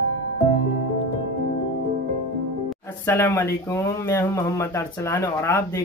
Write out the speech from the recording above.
अस्सलाम वालेकुम, मैं हूं मोहम्मद अरसलान और आप देख।